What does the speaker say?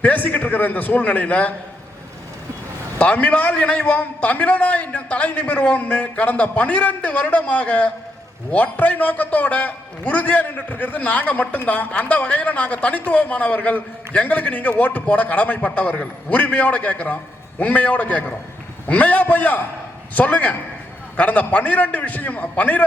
பேசிக்கிட்டு இருக்கிற இந்த சூழ்நிலையில தமிழால் இணைவோம், தமிழனாய் தலை நிமிர்வோம்னு கடந்த 12 வருடமாக ஒற்றை நோக்கத்தோட உறுதியா நின்றுட்டு இருக்கிறது நாங்க மட்டும்தான். அந்த வகையில நாங்க தனித்துவமானவர்கள். எங்களுக்கு நீங்க ஓட்டு போட கடமைப்பட்டவர்கள். உரிமையோட கேட்கிறோம், உண்மையோட கேட்கிறோம். உண்மையா பொய்யா சொல்லுங்க. கடந்த 12 விஷயம் 12.